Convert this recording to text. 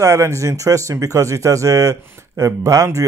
Island is interesting because it has a boundary.